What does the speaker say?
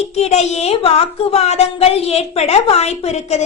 இடையே வாக்குவாதங்கள் ஏற்பட வாய்ப்பு இருக்குது.